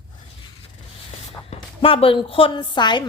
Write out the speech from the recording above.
มาเบิ่งคนสาย